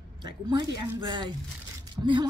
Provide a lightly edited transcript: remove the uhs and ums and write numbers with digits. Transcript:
Tại cũng mới đi ăn về, không dám.